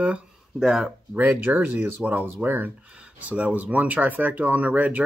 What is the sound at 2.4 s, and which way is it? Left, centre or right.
Speech, right.